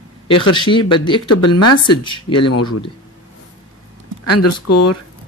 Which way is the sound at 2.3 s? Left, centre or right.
Left.